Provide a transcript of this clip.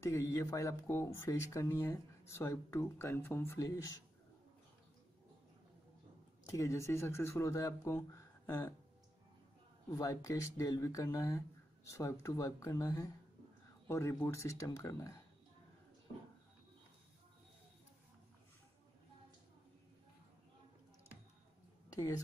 ठीक है, ये फाइल आपको फ्लैश करनी है, swipe to confirm flash. ठीक है, जैसे ही सक्सेसफुल होता है आपको wipe cash Dalvik करना है, swipe to wipe करना है और रिबूट सिस्टम करना है। ठीक है, इस